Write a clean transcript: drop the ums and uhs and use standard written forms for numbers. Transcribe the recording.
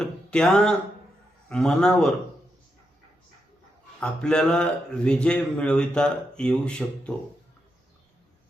त्या मनावर आपल्याला विजय मिळविता येऊ शकतो.